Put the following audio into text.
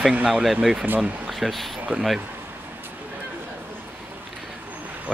I think now they're moving on because there's got no.